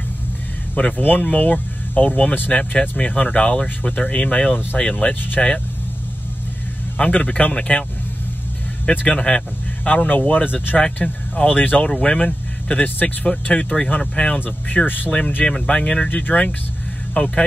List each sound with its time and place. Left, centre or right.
0.7 s speech: left
7.0 s speech: left
9.0 s speech: centre
9.8 s speech: left
11.8 s speech: centre
16.1 s speech: left